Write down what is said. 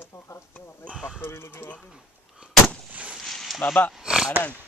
Factory load yung akin. Baba, kanan.